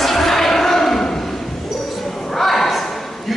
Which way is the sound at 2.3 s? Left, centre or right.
Centre.